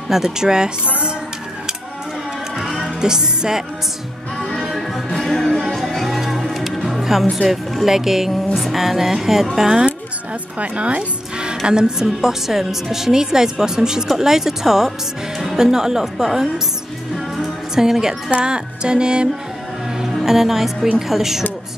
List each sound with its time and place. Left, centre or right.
0.1 s speech: centre
2.5 s music: centre
3.0 s speech: centre
4.6 s music: centre
7.4 s speech: centre
10.6 s a woman's voice: right; by 16.6 s centre
17.4 s music: centre
20.2 s speech: centre